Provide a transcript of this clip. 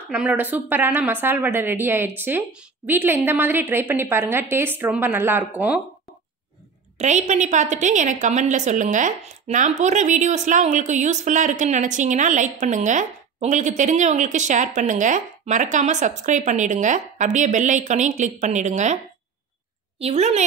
நம்மளோட சூப்பரான மசால் வடை ரெடி ஆயிடுச்சு. வீட்டில் இந்த மாதிரி ட்ரை பண்ணி பாருங்கள், டேஸ்ட் ரொம்ப நல்லாயிருக்கும். ட்ரை பண்ணி பார்த்துட்டு எனக்கு கமெண்டில் சொல்லுங்கள். நான் போடுற வீடியோஸ்லாம் உங்களுக்கு யூஸ்ஃபுல்லாக இருக்குன்னு நினச்சிங்கன்னா லைக் பண்ணுங்கள். உங்களுக்கு தெரிஞ்சவங்களுக்கு ஷேர் பண்ணுங்கள். மறக்காமல் சப்ஸ்கிரைப் பண்ணிவிடுங்க. அப்படியே பெல் ஐக்கானையும் கிளிக் பண்ணிவிடுங்க. இவ்வளோ.